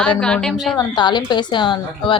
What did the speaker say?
2-3 నిమిషాలు మనం తాలింపు వేసే.